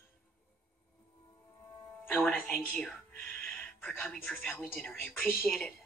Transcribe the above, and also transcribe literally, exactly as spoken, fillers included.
I want to thank you for coming for family dinner. I appreciate it.